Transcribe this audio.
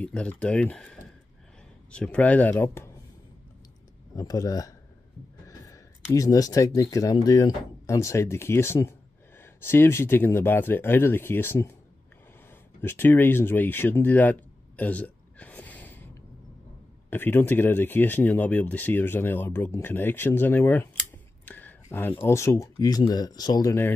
Let it down. So pry that up and put a, using this technique that I'm doing inside the casing, saves you taking the battery out of the casing. There's two reasons why you shouldn't do that. Is if you don't take it out of the casing, you'll not be able to see if there's any other broken connections anywhere. And also using the soldering iron.